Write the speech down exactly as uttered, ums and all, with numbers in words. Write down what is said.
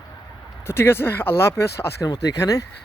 তো ঠিক আছে, আল্লাহ হাফেজ, আজকের মতো এখানে।